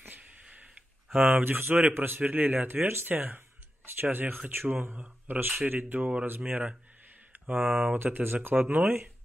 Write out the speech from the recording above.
В диффузоре просверлили отверстие. Сейчас я хочу расширить до размера вот этой закладной.